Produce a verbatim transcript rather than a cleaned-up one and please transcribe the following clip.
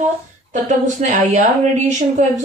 तब तक उसने I R radiation को।